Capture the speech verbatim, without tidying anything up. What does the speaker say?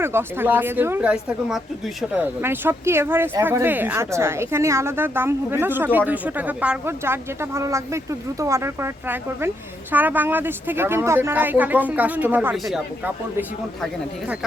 গজ থাকবে এগুলো আজকের রিয়াজুল? প্রাইস থাকবে মাত্র দুইশো টাকা করে। মানে সব কি এভারেজ থাকবে? Average দুইশো টাকা। আচ্ছা, এখানে আলাদা দাম হবে না, সবই দুইশো টাকা পার গজ। যার যেটা ভালো লাগবে একটু দ্রুত অর্ডার করার ট্রাই করবেন। সারা বাংলাদেশ থেকে কিন্তু আপনারা এই কালেকশনগুলো নিতে পারবেন। কাস্টমার বেশি আপু, কাপড় বেশিক্ষণ থাকে না, ঠিক আছে?